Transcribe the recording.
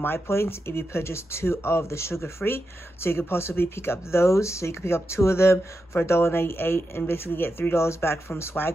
MyPoints if you purchase two of the sugar-free. So you could possibly pick up those. So you could pick up two of them for $1.98 and basically get $3 back from Swag.